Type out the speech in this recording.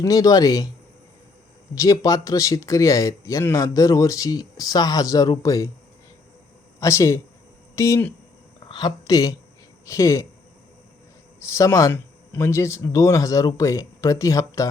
योजनेद्वारे जे पात्र शेतकरी आहेत यांना दरवर्षी 6,000 रुपये असे 3 हप्ते हे समान म्हणजेच 2,000 रुपये प्रति हप्ता.